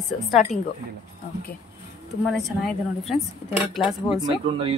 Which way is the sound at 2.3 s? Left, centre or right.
Centre.